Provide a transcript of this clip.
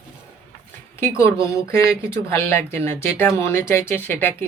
কি করব, মুখে কিছু ভাল লাগছে না, যেটা মনে চাইছে সেটা।